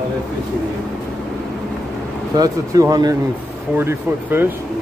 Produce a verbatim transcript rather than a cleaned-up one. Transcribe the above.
So that's a two hundred forty foot fish?